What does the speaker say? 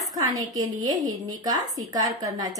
खाने के लिए हिरनी का शिकार करना।